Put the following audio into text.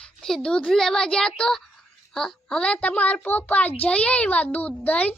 થી દૂધ લેવા જાતો. હવે તમારા પપ્પા જઈ આવ્યા દૂધ દઈને.